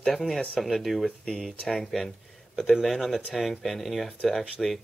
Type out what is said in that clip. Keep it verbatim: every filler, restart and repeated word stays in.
Definitely has something to do with the tang pin, but they land on the tang pin and you have to actually